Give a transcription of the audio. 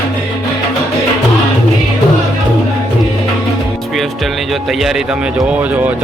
SP હોસ્ટેલની જો તૈયારી તમે જોવો છો.